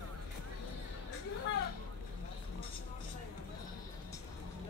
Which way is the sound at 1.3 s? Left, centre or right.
Left.